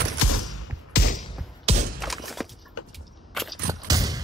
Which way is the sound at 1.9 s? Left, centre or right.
Centre.